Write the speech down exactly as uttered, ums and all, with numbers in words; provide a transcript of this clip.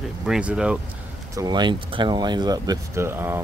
It brings it out to line, kind of lines up with the um,